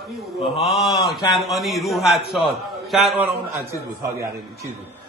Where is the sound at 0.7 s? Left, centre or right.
Centre.